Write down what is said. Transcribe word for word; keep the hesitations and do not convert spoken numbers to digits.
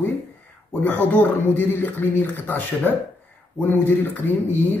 وبحضور المديرين الإقليميين لقطاع الشباب والمديرين الإقليميين.